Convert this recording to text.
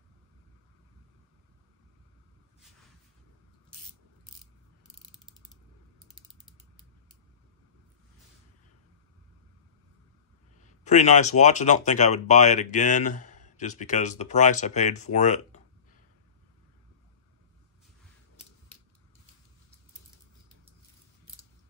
Pretty nice watch. I don't think I would buy it again just because the price I paid for it.